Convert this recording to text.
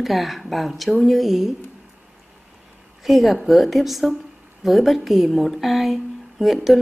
Cả Bảo Châu Như Ý. Khi gặp gỡ tiếp xúc với bất kỳ một ai, nguyện tôi.